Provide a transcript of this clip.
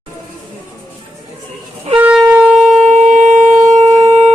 (no speech)